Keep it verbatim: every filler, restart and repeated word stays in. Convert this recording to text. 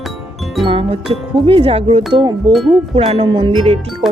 মা হচ্ছে খুবই জাগ্রত, বহু পুরানো মন্দির এটি।